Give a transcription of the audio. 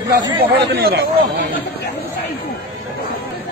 ꯒ꯭ꯂꯥꯁ ꯍꯧꯔꯛꯀꯅꯦꯕ꯫